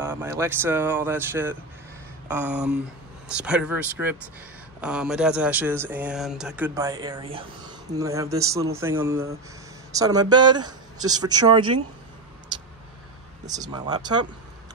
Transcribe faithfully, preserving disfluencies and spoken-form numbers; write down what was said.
Uh, my Alexa, all that shit. Um, Spider-Verse script, uh, my dad's ashes, and Goodbye Airy. And then I have this little thing on the side of my bed just for charging. This is my laptop.